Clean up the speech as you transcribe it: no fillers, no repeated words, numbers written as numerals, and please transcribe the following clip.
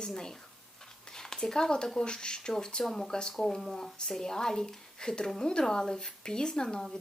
З них. Цікаво також, що в цьому казковому серіалі хитромудро, але впізнано.